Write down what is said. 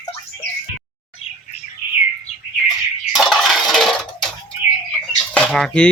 পাখি।